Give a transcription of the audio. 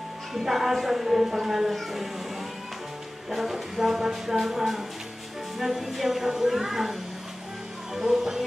Itaas ang iyong pangalan, Panginoon. Dapat ka nga bigyang kapurihan. O Panginoon.